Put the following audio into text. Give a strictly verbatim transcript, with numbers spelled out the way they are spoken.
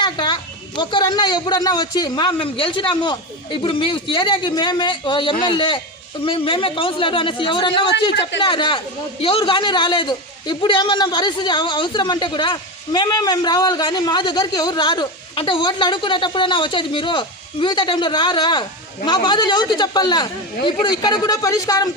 ఒక్కరన్నా ఎప్పుడన్నా వచ్చి మా మేము గెలిచినాము, ఇప్పుడు మీ ఏరియాకి మేమే ఎమ్మెల్యే, మేమే కౌన్సిలర్ అనేసి ఎవరన్నా వచ్చి చెప్పినారా? ఎవరు కానీ రాలేదు. ఇప్పుడు ఏమన్నా పరిస్థితి అవ- అవసరం అంటే కూడా మేమే మేము రావాలి కానీ మా దగ్గరికి ఎవరు రారు. అంటే ఓట్లు అడుక్కునేటప్పుడైనా వచ్చేది మీరు, మిగతా టైంలో రారా? మా బాధలు ఎవరికి చెప్పాలా? ఇప్పుడు ఇక్కడ కూడా పరిష్కారం.